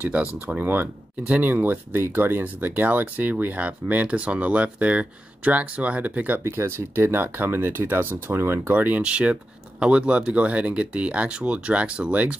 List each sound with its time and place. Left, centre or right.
0.0 s speech: right
6.4 s speech: right; by 12.4 s centre